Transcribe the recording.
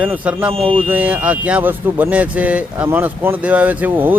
એનું સરનામું હોવું જોઈએ, આ ક્યાં વસ્તુ બને છે, આ માણસ કોણ દેવા આવે છે, એવું હોવું.